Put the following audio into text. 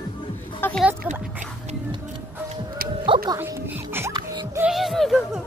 Okay, let's go back. Oh God. Did I just make a